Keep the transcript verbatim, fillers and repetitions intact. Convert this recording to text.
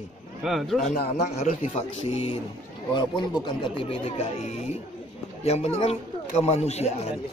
Nah, terus? Anak-anak harus divaksin, walaupun bukan K T P D K I, yang penting kan kemanusiaan.